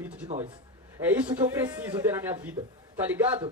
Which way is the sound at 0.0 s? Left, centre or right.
Centre.